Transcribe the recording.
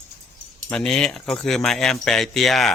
วันนี้ก็คือมาแอมแปไอ้เตี้ย